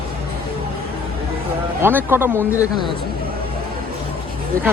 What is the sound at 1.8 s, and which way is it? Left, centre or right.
Speech, centre.